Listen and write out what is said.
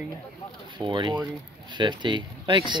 40, 50, like